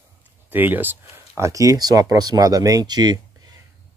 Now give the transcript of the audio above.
Telhas. Aqui são aproximadamente